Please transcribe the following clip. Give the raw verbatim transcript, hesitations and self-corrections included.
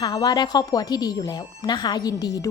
ว่าได้ครอบครัวที่ดีอยู่แล้วนะคะ ยินดีด้วย